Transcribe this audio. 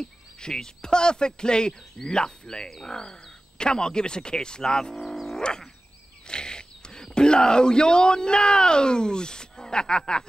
She's perfectly lovely. Come on, give us a kiss, love. Blow your nose!